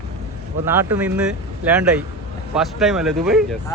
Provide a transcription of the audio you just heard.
അപ്പോൾ നാട്ടിൽ നിന്ന് ലാൻഡായി. ഫസ്റ്റ് ടൈം അല്ലേ ദുബായ്?